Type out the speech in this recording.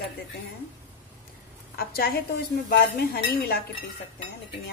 कर देते हैं। आप चाहे तो इसमें बाद में हनी मिला के पी सकते हैं, लेकिन।